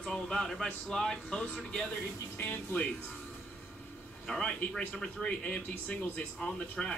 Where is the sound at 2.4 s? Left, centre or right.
Left.